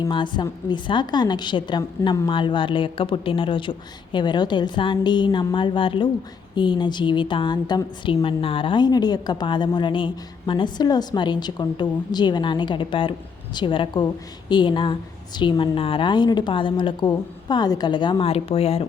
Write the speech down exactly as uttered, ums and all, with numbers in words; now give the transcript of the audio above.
మాసం విశాఖ నక్షత్రం నమ్మాళ్వార్ల యొక్క పుట్టినరోజు. ఎవరో తెలుసా అండి ఈ నమ్మాళ్వార్లు? ఈయన జీవితాంతం శ్రీమన్నారాయణుడి యొక్క పాదములనే మనస్సులో స్మరించుకుంటూ జీవనాన్ని గడిపారు. చివరకు ఈయన శ్రీమన్నారాయణుడి పాదములకు పాదుకలుగా మారిపోయారు.